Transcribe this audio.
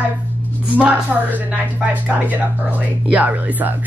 Much harder than 9 to 5. Gotta get up early. Yeah, it really sucks.